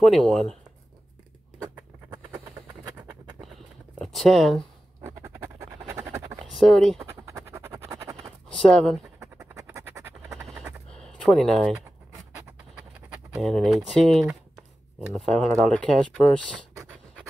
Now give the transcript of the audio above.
21, a 10, 30, 7, 29, and an 18, and the $500 cash purse.